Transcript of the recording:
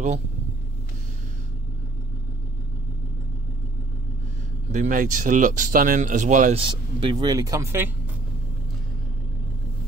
Be made to look stunning as well as be really comfy.